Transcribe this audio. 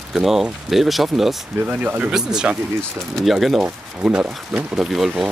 Genau. Nee, wir schaffen das. Wir werden ja alle Wir müssen es schaffen. Ja, genau. 108, ne? Oder wie wollen wir?